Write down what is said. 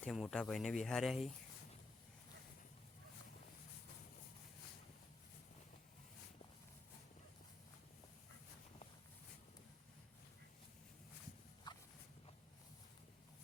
તે મોટા ભાઈને બિહાર્યા હી.